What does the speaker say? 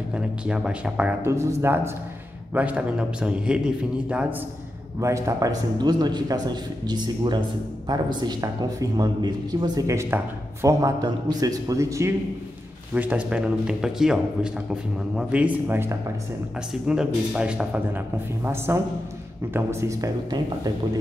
Clicando aqui abaixo em apagar todos os dados, vai estar vendo a opção de redefinir dados, vai estar aparecendo duas notificações de segurança para você estar confirmando mesmo que você quer estar formatando o seu dispositivo. Vou estar esperando um tempo aqui, ó, vou estar confirmando uma vez, vai estar aparecendo a segunda vez para estar fazendo a confirmação. Então você espera o tempo até poder.